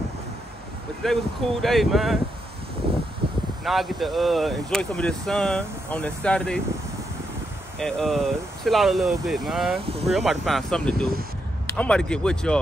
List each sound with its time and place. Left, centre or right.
1.0 s speech: centre
2.8 s a sound: right
3.6 s speech: centre
7.8 s speech: centre